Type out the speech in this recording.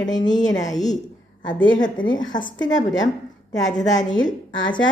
ഗണനീയനായി. അദ്ദേഹത്തിന് ഹസ്തിനപുരം രാജധാനിയിൽ.